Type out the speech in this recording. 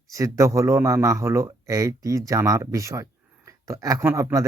সিদ্ধ হলো না না হলো এইটি জানার বিষয়। তো এখন আপনাদের।